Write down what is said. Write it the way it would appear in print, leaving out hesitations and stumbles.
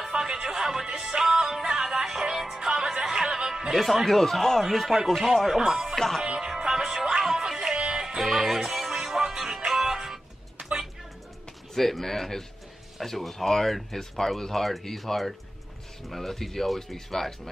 This song goes hard. His part goes hard. Oh my god. Yeah. That's it, man. That shit was hard. His part was hard. He's hard. Man, Lil Tjay always speaks facts, man.